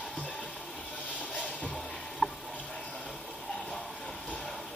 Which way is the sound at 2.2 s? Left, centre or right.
Centre.